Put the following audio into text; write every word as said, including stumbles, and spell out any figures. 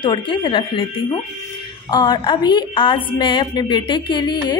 तोड़ के रख लेती हूँ। और अभी आज मैं अपने बेटे के लिए।